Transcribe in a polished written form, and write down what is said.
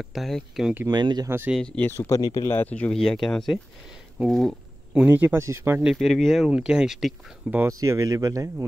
लगता है, क्योंकि मैंने जहाँ से ये सुपर नेपियर लाया था, जो भैया के यहाँ से, वो उन्हीं के पास स्मार्ट नेपियर भी है और उनके यहाँ स्टिक बहुत सी अवेलेबल है।